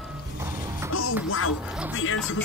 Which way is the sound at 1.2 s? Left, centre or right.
Left.